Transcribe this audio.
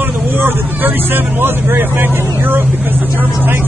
In the war that the 37 wasn't very effective in Europe because the German tanks